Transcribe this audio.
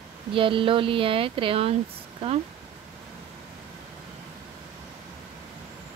Yellow लिया है crayons का।